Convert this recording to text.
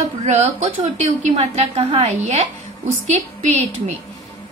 अब र को छोटे उ की मात्रा कहाँ आई है? उसके पेट में।